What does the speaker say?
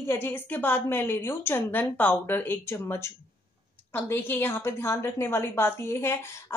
ठीक है जी। इसके बाद मैं ले रही हूँ चंदन पाउडर 1 चम्मच। अब देखिए यहाँ पे ध्यान रखने वाली बात ये है,